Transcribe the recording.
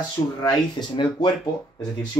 Sus raíces en el cuerpo, es decir, si